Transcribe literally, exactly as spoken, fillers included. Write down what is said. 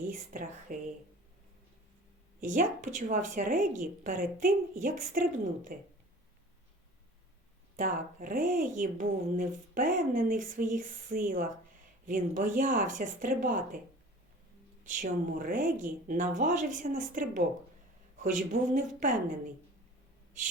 Страхи. Як почувався Регі перед тим, як стрибнути? Так, Регі був не впевнений в своїх силах. Він боявся стрибати. Чому Регі наважився на стрибок, хоч був не впевнений?